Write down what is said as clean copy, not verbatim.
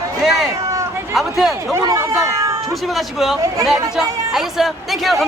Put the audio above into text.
네. 아무튼 너무너무 감사하고 조심히 가시고요. 네, 알겠죠? 알겠어요. Thank you.